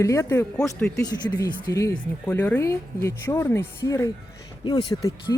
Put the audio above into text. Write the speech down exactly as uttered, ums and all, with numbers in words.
Жилети коштують тисячу двісті, різні кольори, є чорний, сірий. І ось отакі.